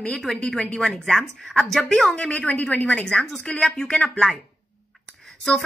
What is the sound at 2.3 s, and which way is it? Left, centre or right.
Speech, left.